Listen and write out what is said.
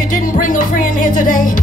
You didn't bring a friend here today.